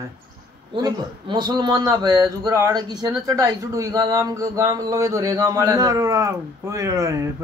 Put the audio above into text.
उन मुसलमानां पे जुकर आड़ै किसे ने चढ़ाई चढ़ुई गाम लवे धोरे गाम वाले ने? ना, रोला, कोई रोला नहीं।